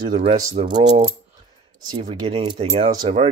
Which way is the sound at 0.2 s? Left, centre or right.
Right.